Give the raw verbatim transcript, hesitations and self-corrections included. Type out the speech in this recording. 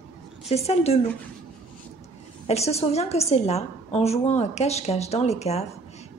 C'est celle de Lou. Elle se souvient que c'est là, en jouant à cache-cache dans les caves,